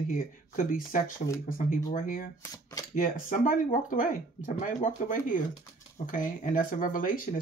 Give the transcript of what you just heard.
Here could be sexually for some people right here. Yeah, somebody walked away. Somebody walked away here. Okay, and that's a revelation.